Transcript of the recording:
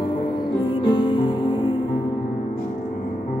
Ini.